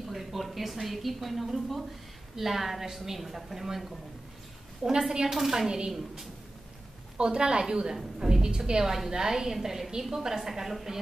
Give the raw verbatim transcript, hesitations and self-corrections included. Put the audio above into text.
De por qué soy equipo y no grupo, la resumimos, las ponemos en común. Una sería el compañerismo, otra la ayuda. Habéis dicho que os ayudáis entre el equipo para sacar los proyectos.